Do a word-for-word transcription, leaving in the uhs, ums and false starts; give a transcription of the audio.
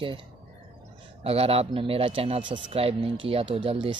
अगर आपने मेरा चैनल सब्सक्राइब नहीं किया तो जल्दी।